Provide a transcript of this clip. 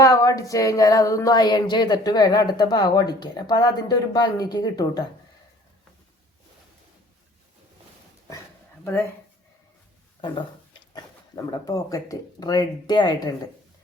ഭാഗം അടിച്ചു കഴിഞ്ഞാൽ അതൊന്ന് അയൺ ചെയ്തിട്ട് വേണം അടുത്ത ഭാഗം അടിക്കാൻ. അപ്പോൾ അത് അതിന്റെ ഒരു ഭംഗിക്ക് കിട്ടും കേട്ടോ. അപ്പോൾ അതെ കണ്ടോ, നമ്മുടെ പോക്കറ്റ് റെഡി ആയിട്ടുണ്ട്.